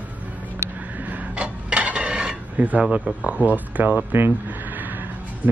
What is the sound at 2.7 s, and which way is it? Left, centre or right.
Speech, right.